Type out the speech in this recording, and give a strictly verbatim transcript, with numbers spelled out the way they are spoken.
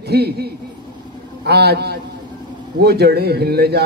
थी, आज वो जड़ें हिलने जा।